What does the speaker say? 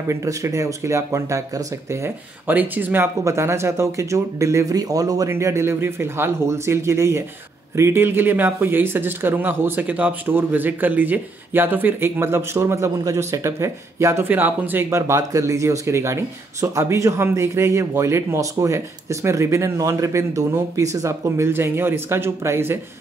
आप इंटरेस्टेड है उसके लिए आप कांटेक्ट कर सकते हैं। और एक चीज़ मैं आपको बताना चाहता हूँ कि जो delivery all over India delivery फिलहाल होलसेल के लिए ही है। रिटेल के लिए मैं आपको यही सजेस्ट करूंगा, हो सके तो आप स्टोर विजिट कर लीजिए, या तो फिर एक मतलब स्टोर मतलब उनका जो सेटअप है, या तो फिर आप उनसे एक बार बात कर लीजिए उसके रिगार्डिंग। सो अभी जो हम देख रहे हैं ये वॉयलेट मॉस्को है, जिसमें ribbon and non ribbon दोनों पीसेस आपको मिल जाएंगे और इसका जो प्राइस है